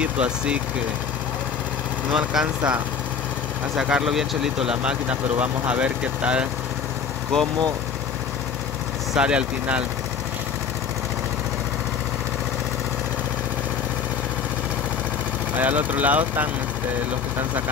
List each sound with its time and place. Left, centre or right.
0.0 s speech: centre
2.1 s speech: centre
7.3 s speech: centre
9.1 s speech: centre
15.5 s speech: right